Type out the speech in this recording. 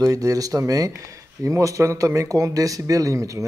Aí deles também e mostrando também com o decibelímetro, né?